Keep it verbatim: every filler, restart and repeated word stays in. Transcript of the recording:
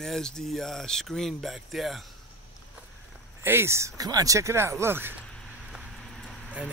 There's the uh, screen back there. Ace, come on, check it out. Look. And